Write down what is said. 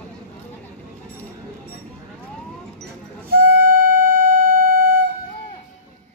(no speech)